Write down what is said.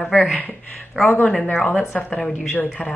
They're all going in there, all that stuff that I would usually cut out.